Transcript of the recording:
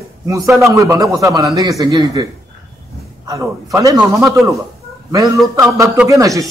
Mosala yango ebanda kosalama na ndenge esengeli te. Alors il fallait normalement toloba, mais bato toke na justice.